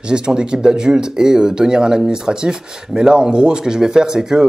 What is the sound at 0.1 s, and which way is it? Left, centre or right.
Speech, centre.